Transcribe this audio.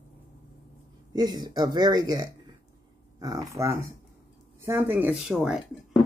This is a very good for something is short.